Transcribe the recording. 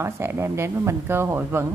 Sẽ đem đến với mình cơ hội vững.